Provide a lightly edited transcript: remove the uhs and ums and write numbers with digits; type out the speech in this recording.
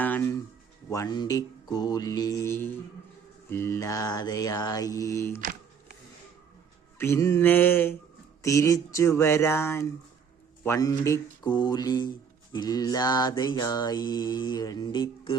വണ്ടിക്കൂലി ഇല്ലാതെയായി. പിന്നെ തിരിച്ചു വരാൻ വണ്ടിക്കൂലി ഇല്ലാതെയായി. വണ്ടിക്ക്.